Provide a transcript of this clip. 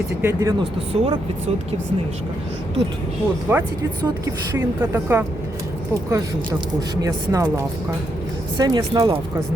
35,90, 40% знижка. Тут по 20% шинка така. Покажу також м'ясна лавка. Все м'ясна лавка.